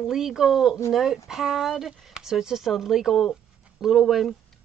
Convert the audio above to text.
Legal notepad. So it's just a legal little one.